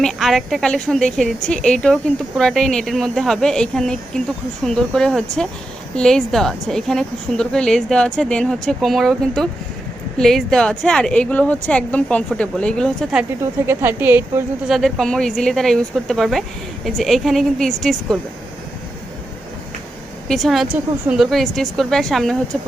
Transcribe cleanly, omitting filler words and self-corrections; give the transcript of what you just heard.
আমি আর একটা কালেকশন দেখিয়ে দিচ্ছি। এইটাও কিন্তু পুরাটাই নেটের মধ্যে হবে। এইখানে কিন্তু খুব সুন্দর করে হচ্ছে লেস দেওয়া আছে, এখানে খুব সুন্দর করে লেস দেওয়া আছে। দেন হচ্ছে কোমরেও কিন্তু লেস দেওয়া আছে। আর এইগুলো হচ্ছে একদম কমফোর্টেবল। এগুলো হচ্ছে 32 থেকে 38 পর্যন্ত যাদের কোমর ইজিলি তারা ইউজ করতে পারবে। এই যে এইখানে কিন্তু স্টিচ করবে, পিছনে হচ্ছে খুব সুন্দর করে স্টিচ করবে, আর সামনে হচ্ছে।